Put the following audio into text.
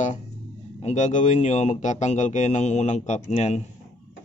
Ang gagawin nyo, magtatanggal kayo ng unang cap niyan.